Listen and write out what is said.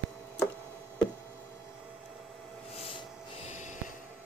(no speech)